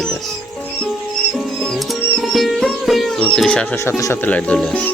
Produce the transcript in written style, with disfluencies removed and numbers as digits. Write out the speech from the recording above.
জ্বলে আছে। 34 আসার সাথে সাথে লাইট জ্বলে আছে।